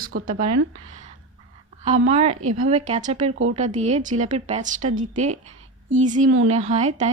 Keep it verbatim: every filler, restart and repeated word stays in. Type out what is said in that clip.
করতে পারেন। আমার এভাবে ক্যাচাপের কৌটা দিয়ে জিলাপির প্যাচটা দিতে ইজি মনে হয়, তাই।